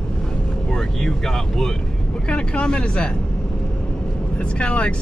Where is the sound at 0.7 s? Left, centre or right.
Centre.